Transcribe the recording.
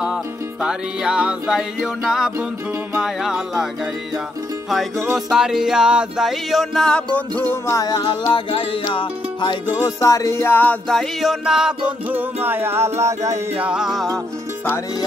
সারিয়া যাইও না বন্ধু মায়া লাগাইয়া, হাই গো সারিয়া যাইও না বন্ধু মায়া লাগাইয়া, হাই গো সারিয়া যাইও না বন্ধু মায়া লাগাইয়া, সারিয়া।